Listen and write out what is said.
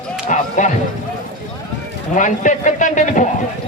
అబ్బా, వంట ఎక్కుతంటే పో.